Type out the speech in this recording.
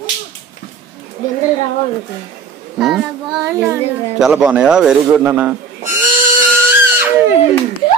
గింజలు రావు. చాలా బాగున్నాయా? వెరీ గుడ్ నాన్న.